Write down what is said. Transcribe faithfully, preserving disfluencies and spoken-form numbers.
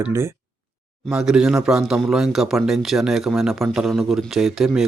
మా గిరిజన ప్రాంతంలో ఇంకా పండించే అనేకమైన పంటలను గురించి అయితే మీకు.